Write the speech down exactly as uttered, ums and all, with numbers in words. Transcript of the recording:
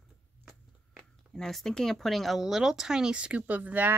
And I was thinking of putting a little tiny scoop of that.